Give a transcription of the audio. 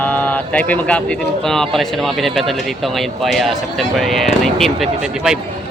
Tayo po yung mag-update din po ng mga presyo ng mga binibenta nila dito. Ngayon po ay September 19, 2025.